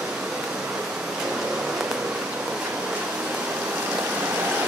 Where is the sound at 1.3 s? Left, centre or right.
Centre.